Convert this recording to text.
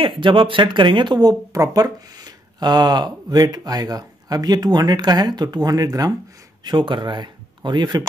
जब आप सेट करेंगे तो वो प्रॉपर वेट आएगा। अब ये 200 का है तो 200 ग्राम शो कर रहा है और ये 50।